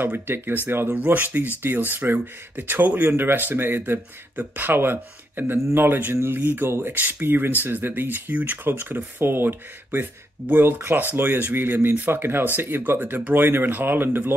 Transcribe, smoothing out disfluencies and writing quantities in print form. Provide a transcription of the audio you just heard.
How ridiculous they are. They rushed these deals through. They totally underestimated the power and the knowledge and legal experiences that these huge clubs could afford with world-class lawyers, really. I mean, fucking hell, City have got the De Bruyne and Haaland of